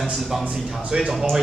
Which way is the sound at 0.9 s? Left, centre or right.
Right.